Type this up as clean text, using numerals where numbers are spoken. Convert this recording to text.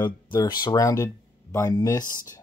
They're surrounded by mist.